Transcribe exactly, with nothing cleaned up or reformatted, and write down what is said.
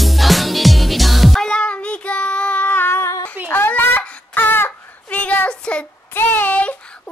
Hola, amigos. Hola, amigos. Today.